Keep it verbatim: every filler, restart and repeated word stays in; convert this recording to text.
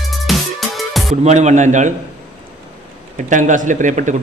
Good morning one and all. എട്ടാം ക്ലാസ്സിലെ പ്രിയപ്പെട്ട.